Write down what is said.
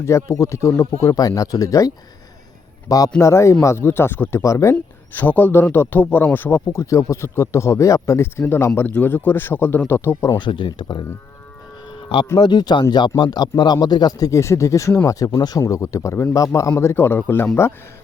যে এক পুকুর থেকে অন্য পুকুরে পানি না চলে যায়, বা আপনারা এই মাছগুলো চাষ করতে পারবেন। সকল ধরনের তথ্য পরামর্শ বা পুকুর কীভাবে প্রস্তুত করতে হবে আপনার স্ক্রিনে দেওয়া নাম্বারে যোগাযোগ করে সকল ধরনের তথ্য পরামর্শ জেনে নিতে পারেন। আপনারা যদি চান যে আপনারা আমাদের কাছ থেকে এসে দেখে শুনে মাছের পোনা সংগ্রহ করতে পারবেন, বা আমাদেরকে অর্ডার করলে আমরা